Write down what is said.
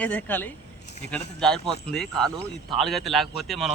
ఎక్కాలి. ఇక్కడైతే జారిపోతుంది కాలు. ఈ తాడుగైతే లేకపోతే మనం.